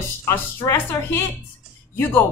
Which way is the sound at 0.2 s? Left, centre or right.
Left.